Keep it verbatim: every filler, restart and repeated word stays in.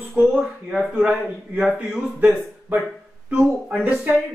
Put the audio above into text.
Score, you have to write, you have to use this. But to understand it.